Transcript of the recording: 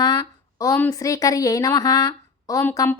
ఓం శ్రీకర్యై నమః. ఓం.